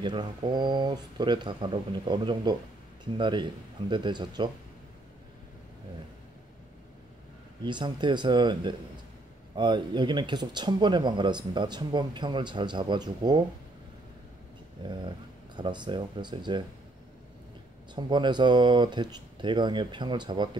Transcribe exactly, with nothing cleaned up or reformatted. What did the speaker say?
얘기를 하고 숫돌에 다 갈아보니까 어느 정도 뒷날이 반대되셨죠. 예. 이 상태에서 이제 아, 여기는 계속 천 번에만 갈았습니다. 천 번 평을 잘 잡아주고, 예, 갈았어요. 그래서 이제 천 번에서 대, 대강의 평을 잡았기